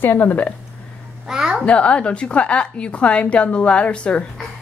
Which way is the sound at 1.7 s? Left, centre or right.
Centre.